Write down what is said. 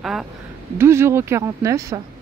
À 12,49 €.